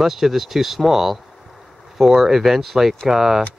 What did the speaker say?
Masjid is too small for events like